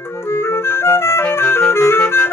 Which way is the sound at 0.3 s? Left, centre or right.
Left.